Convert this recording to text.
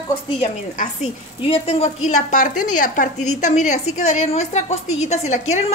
Costilla, miren, así. Yo ya tengo aquí la parte, ya partidita, miren, así quedaría nuestra costillita. Si la quieren